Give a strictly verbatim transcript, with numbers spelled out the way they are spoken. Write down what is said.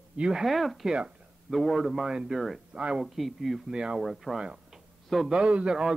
You have kept the word of my endurance. I will keep you from the hour of trial. So those that are